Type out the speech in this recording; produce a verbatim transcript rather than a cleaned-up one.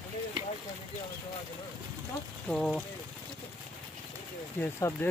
तो ये सब देख।